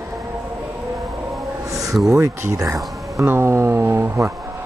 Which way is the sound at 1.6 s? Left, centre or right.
Right.